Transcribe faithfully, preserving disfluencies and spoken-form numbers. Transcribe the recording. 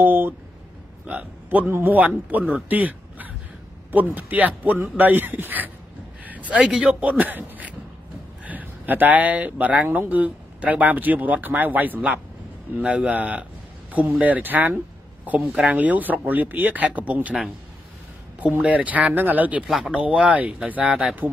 ពុនមន់ ពុនរទេះ ពុនផ្ទះ ពុនដី ស្អីគេយកពុន។ តែបារាំងនោះគឺត្រូវបានប្រជាពលរដ្ឋខ្មែរវាយសម្លាប់នៅភូមិដេរឆាន ឃុំក្រាំងលាវ ស្រុករលាប្អៀរ ខេត្តកំពង់ឆ្នាំង។ ភូមិដេរឆានហ្នឹងឥឡូវគេផ្លាស់ប្ដូរហើយ ដោយសារតែភូមិ